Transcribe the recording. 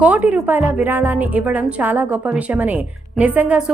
కోటి రూపాయల విరాళాన్ని ఇవ్వడం చాలా గొప్ప విషయమని, నిజంగా.